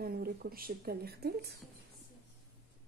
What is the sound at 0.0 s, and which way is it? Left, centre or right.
Speech, right.